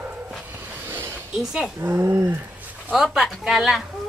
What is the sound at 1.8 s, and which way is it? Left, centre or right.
Speech, right.